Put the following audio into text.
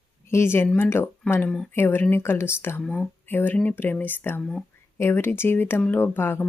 ఈ జన్మలో మనము ఎవరిని కలుస్తామో, ఎవరిని ప్రేమిస్తామో, ఎవరి జీవితంలో భాగం.